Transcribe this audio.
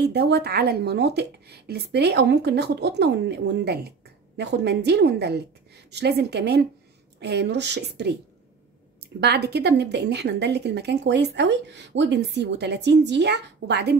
دوت على المناطق السبراي، أو ممكن ناخد قطنه وندلك، ناخد منديل وندلك، مش لازم كمان نرش سبراي. بعد كده بنبدا ان إحنا ندلك المكان كويس قوي، وبنسيبه 30 دقيقة، وبعدين.